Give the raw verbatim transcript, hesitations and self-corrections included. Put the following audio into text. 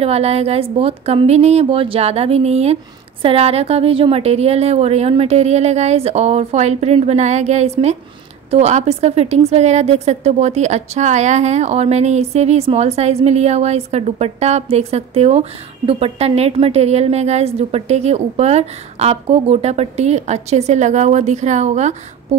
वाला है गाइस, बहुत कम भी नहीं है, बहुत ज़्यादा भी नहीं है। शरारा का भी जो मटेरियल है वो रेयन मटेरियल है गाइस और फॉइल प्रिंट बनाया गया इसमें। तो आप इसका फिटिंग्स वगैरह देख सकते हो, बहुत ही अच्छा आया है। और मैंने इसे भी स्मॉल साइज़ में लिया हुआ है। इसका दुपट्टा आप देख सकते हो, दुपट्टा नेट मटेरियल में गाइस। दुपट्टे के ऊपर आपको गोटा पट्टी अच्छे से लगा हुआ दिख रहा होगा।